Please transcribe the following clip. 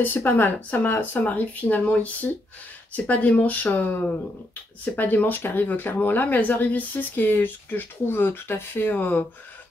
C'est pas mal, ça m'arrive finalement ici. C'est pas des manches qui arrivent clairement là, mais elles arrivent ici, ce que je trouve tout à fait.